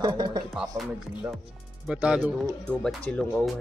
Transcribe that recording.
कि पापा मैं जिंदा हूँ। बता दो। दो बच्चे लोग हैं।